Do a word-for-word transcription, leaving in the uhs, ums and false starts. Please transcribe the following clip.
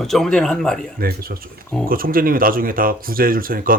조금 전에 한 말이야. 네, 그렇죠. 어. 그 총재님이 나중에 다 구제해 줄 테니까.